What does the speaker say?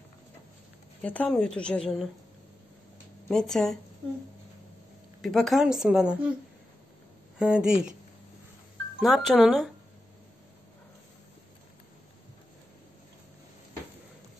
Yatağa mı götüreceğiz onu? Mete. Hı. Bir bakar mısın bana? Hı. Ha, değil. Ne yapacaksın onu?